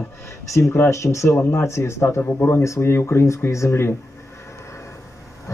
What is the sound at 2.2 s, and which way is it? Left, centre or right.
Speech, left.